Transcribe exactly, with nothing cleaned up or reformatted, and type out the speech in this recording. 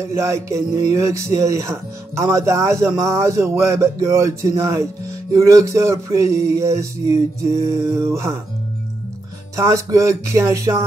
Like in New York City, huh? I'm a thousand miles away, but girl, tonight you look so pretty, yes you do, huh? Times Square can't shine.